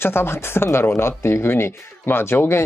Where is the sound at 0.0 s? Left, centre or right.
Left.